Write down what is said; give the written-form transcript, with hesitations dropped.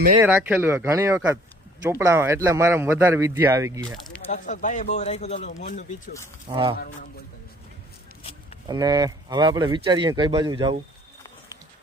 મેં રાખેલું છે ઘણી વખત ચોપડામાં, એટલે મારા વધારે વિદ્યા આવી ગઈ છે. તક્ષકભાઈએ બહુ રાખ્યું હતું મોરનું પીછું. હા, અને હવે આપણે વિચારીએ કઈ બાજુ જવું.